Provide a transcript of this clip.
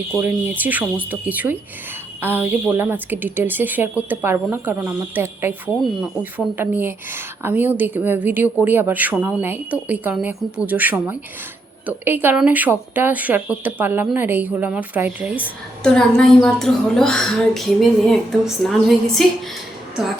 করে নিয়েছি সমস্ত কিছুই। ওই যে বললাম আজকে ডিটেলসে শেয়ার করতে পারবো না, কারণ আমার তো একটাই ফোন, ওই ফোনটা নিয়ে আমিও ভিডিও করি, আবার শোনাও নেয়, তো ওই কারণে এখন পুজোর সময়, তো এই কারণে সবটা শেয়ার করতে পারলাম না। আর এই হলো আমার ফ্রাইড রাইস। তো রান্না এইমাত্র হলো, আর ঘেমে নিয়ে একদম স্নান হয়ে গেছি। তো।